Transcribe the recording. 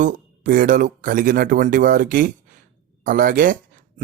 పీడలు కలిగినటువంటి వారికి, అలాగే.